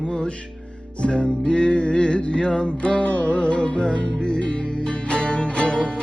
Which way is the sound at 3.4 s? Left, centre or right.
Left.